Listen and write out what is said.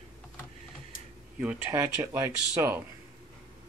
You attach it like so.